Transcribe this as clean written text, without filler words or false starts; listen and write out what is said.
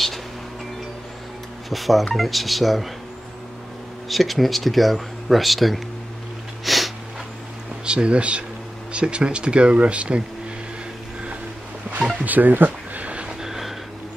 For 5 minutes or so. 6 minutes to go, resting. See this? 6 minutes to go, resting. You can see that.